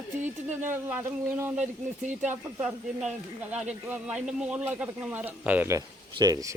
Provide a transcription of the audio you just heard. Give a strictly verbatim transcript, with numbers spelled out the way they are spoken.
സീറ്റിന്റെ മരം വീണുകൊണ്ടിരിക്കുന്നു. സീറ്റ് അപ്പുറത്ത് ഇറക്കി, അതിന്റെ മുകളിലൊക്കെ കിടക്കണ മരം. അതല്ലേ, ശരി ശരി.